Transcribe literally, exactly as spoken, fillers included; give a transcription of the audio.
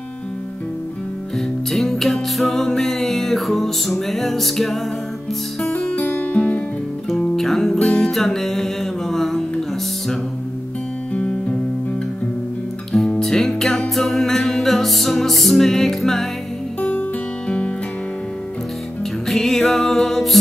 Tänk att två människor som älskat kan bryta ner varandra så. Tänk att de enda som har smekt mig kan riva upp.